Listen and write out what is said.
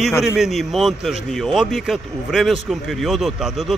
Privremeni montažni objekat u vremenskom periodu od tada do